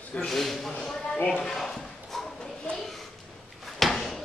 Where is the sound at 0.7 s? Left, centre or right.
Left.